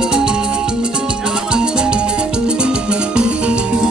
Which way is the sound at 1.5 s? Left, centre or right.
Right.